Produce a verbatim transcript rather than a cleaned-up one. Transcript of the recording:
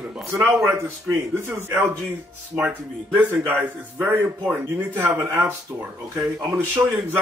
About. So now we're at the screen. This is L G Smart T V. Listen guys, it's very important. You need to have an app store, okay? I'm gonna show you exactly.